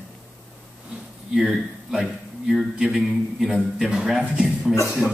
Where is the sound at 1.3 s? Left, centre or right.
Centre.